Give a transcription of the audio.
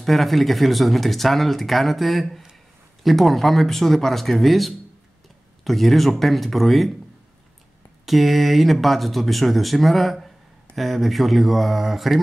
Καλησπέρα φίλοι και φίλες του Δημήτρης Channel, τι κάνετε; Λοιπόν, πάμε επεισόδιο Παρασκευής, το γυρίζω Πέμπτη πρωί και είναι budget το επεισόδιο σήμερα, με πιο λίγο χρήματα.